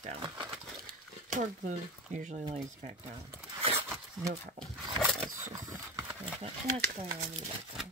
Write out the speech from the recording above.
Down. Poured glue usually lays back down. No problem. So let's just, there's not too much going on in the background.